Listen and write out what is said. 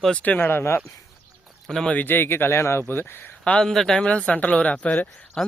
First என்னடானா, நம்ம விஜய்க்கு கல்யாணம் ஆக போகுது. அந்த டைமில் சென்ட்ரல் ஒரு அஃபேர்.